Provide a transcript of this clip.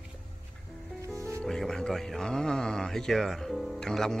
Đây các bạn coi, đó, thấy chưa? Thăng Long.